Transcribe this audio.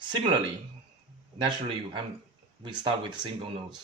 Similarly, naturally, we start with single nodes.